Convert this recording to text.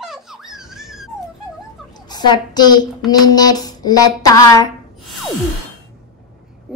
30 minutes later.